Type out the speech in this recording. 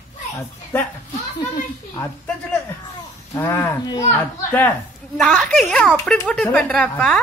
அத்தை அத்தை சொல்லு. அத்தை. நாக்க ஏன் அப்படி போட்டு பண்றப்பா?